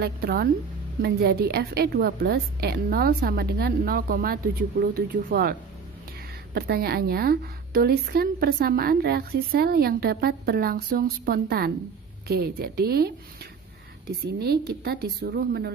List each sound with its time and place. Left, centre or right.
0.0 s a woman's voice: right